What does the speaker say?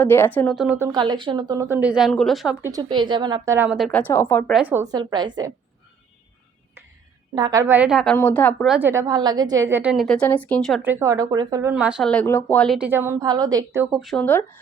দেওয়া আছে। নতুন নতুন কালেকশন, নতুন নতুন ডিজাইনগুলো সব কিছু পেয়ে যাবেন আপনারা আমাদের কাছে offer price, wholesale প্রাইসে। ঢাকার বাইরে, ঢাকার মধ্যে আপুরা যেটা ভালো লাগে, যে যেটা নিতে চান স্ক্রিনশট রেখে অর্ডার করে ফেলবেন। মাশাআল্লাহ, এগুলো কোয়ালিটি যেমন ভালো, দেখতেও খুব সুন্দর।